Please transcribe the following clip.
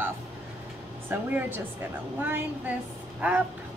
So we are just gonna line this up.